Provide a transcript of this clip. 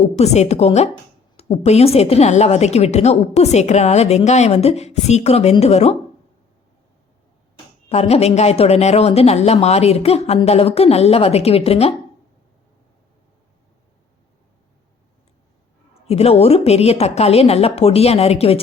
உப்பு சேர்த்துக்கோங்க. உப்பையும் சேர்த்துட்டு நல்லா வதக்கி விட்டுருங்க. உப்பு சேர்க்குறனால வெங்காயம் வந்து சீக்கிரம் வெந்து வரும். பாருங்கள், வெங்காயத்தோட நிறம் வந்து நல்லா மாறி இருக்குது. அந்த அளவுக்கு நல்லா வதக்கி விட்டுருங்க. இதில் ஒரு பெரிய தக்காளியை நல்லா பொடியாக நறுக்கி வச்சு.